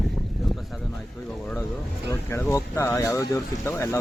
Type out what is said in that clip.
ದೇವ್ರ ಪ್ರಸಾದನೂ ಆಯಿತು. ಇವಾಗ ಹೊರಡೋದು. ಇವಾಗ ಕೆಳಗೆ ಹೋಗ್ತಾ ಯಾವ್ಯಾವ ದೇವ್ರು ಸಿಗ್ತಾವೋ ಎಲ್ಲ.